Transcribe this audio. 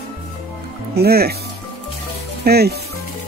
Dek. Hei.